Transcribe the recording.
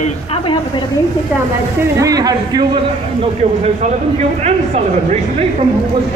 And we have a bit of music down there too now. We had Gilbert, not Gilbert O'Sullivan, Gilbert and Sullivan recently from